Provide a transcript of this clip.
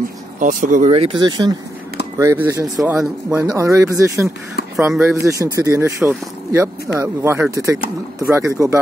Also go with ready position. Ready position. So on the ready position, from ready position to the initial, yep, we want her to take the racket to go back.